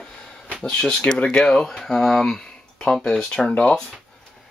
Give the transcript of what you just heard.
Let's just give it a go. Pump is turned off.